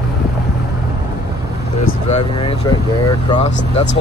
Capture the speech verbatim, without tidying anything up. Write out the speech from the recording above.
There's the driving range right there across. That's